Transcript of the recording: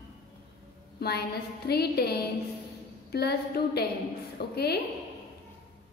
Minus 3 tens plus 2 tens. Okay.